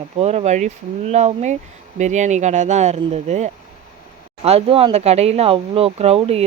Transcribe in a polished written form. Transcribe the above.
போகிற வழி ஃபுல்லாகவுமே பிரியாணி கடை தான் இருந்தது. அதுவும் அந்த கடையில் அவ்வளோ க்ரௌடு.